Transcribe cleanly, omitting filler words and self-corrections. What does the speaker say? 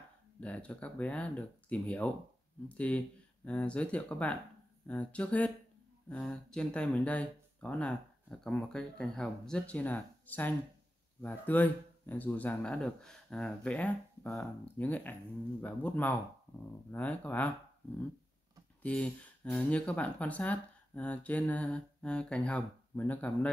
để cho các bé được tìm hiểu. Thì giới thiệu các bạn trước hết trên tay mình đây đó là có một cái cành hồng rất chi là xanh và tươi, dù rằng đã được vẽ và những cái ảnh và bút màu đấy các bạn không? Thì như các bạn quan sát trên cành hồng mình đang cầm đây.